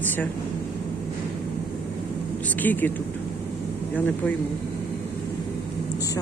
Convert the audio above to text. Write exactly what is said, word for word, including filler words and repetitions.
Скільки тут? Я не пойму.